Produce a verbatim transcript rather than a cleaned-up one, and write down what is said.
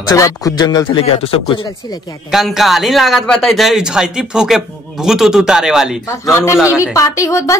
सब आप खुद जंगल से लेके आते हो सब कुछ? जंगल से लेके आते हैं। कंकाली लागत बताई झाइती फूके भूत उत उतारे वाली जौन उ बस हाथे नीली लागत है। पाती होत बस।